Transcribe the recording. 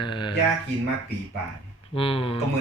ยากิ๋นมาปี๋ป๋าย ก็เหมื